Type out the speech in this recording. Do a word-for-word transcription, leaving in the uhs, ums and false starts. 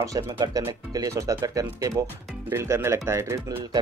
Shape में cut करने के लिए सोचता है। कट करके वो ड्रिल करने लगता है। ड्रिल।